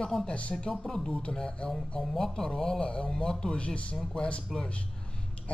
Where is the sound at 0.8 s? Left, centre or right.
Centre.